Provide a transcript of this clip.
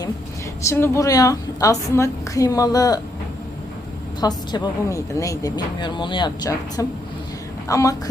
Şimdi buraya aslında kıymalı tas kebabı mıydı neydi bilmiyorum, onu yapacaktım. Ama